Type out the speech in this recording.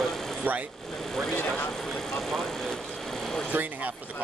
Right. 3.5 for the.